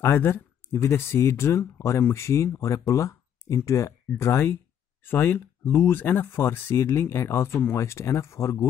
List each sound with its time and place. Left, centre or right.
0.0 s speech: left